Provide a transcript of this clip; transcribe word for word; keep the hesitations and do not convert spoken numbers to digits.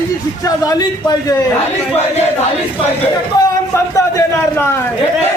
शिक्षा झालीच पाहिजे. झालीच पाहिजे, झालीच पाहिजे. कोण समता देणार नाही.